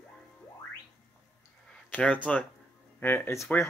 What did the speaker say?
Cancel. It's way.